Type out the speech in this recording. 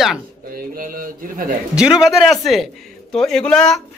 এগুলো হলো zero feather. Zero ফেদারে আছে। তো এগুলা।